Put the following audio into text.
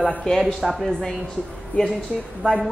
Ela quer estar presente e a gente vai